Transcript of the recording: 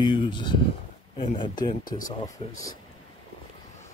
Used in a dentist's office.